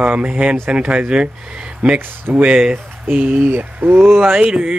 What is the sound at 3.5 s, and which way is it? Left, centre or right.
Speech, right.